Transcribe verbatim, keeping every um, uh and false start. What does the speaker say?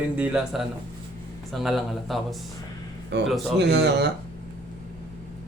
Yung dila sa ano, sa ngalangala. Tapos, close Oh, sige nga nga nga.